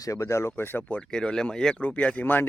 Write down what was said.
છે, બધા લોકોએ સપોર્ટ કર્યો. એટલે એમાં 1 રૂપિયાથી માંડી.